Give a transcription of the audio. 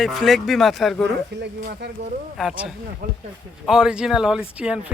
ফ্লেকভি মাথার গরু। ফ্লেকভি মাথার গরু। আচ্ছা। Original Holstein. Original Holstein.